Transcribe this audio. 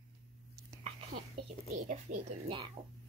I can't be defeated now.